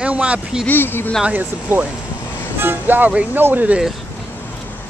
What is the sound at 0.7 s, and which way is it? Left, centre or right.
Speech, left.